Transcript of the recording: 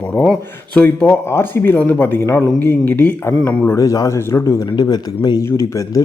போகிறோம். ஸோ இப்போது ஆர்சிபியில் வந்து பார்த்தீங்கன்னா Lungi Ngidi and நம்மளுடைய ஜாஸ் ஹேசல்வுட் இவங்க ரெண்டு பேர்த்துக்குமே இன்ஜூரி வந்து.